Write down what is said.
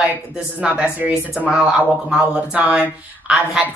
Like, this is not that serious. It's a mile. I walk a mile all the time. I've had to